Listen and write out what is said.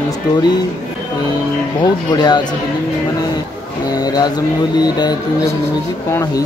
Story ବହୁତ ବଢ଼ିଆ ଅଛି ଫିଲ୍ମ। ମାନେ ରାଜମୌଲି ଡାଇରେକ୍ଟିଂରେ ଫିଲ୍ମ ହେଇଛି। କ'ଣ ହେଇଛି।